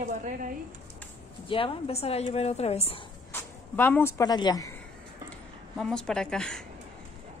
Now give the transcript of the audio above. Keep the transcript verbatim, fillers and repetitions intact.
Barrer ahí. Ya va a empezar a llover otra vez. Vamos para allá. Vamos para acá.